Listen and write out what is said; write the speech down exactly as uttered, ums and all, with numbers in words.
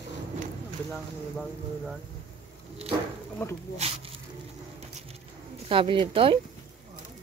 Bilangan ni bagay mo daan. Kabili toy.